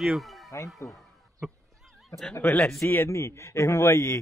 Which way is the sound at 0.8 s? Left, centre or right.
Left.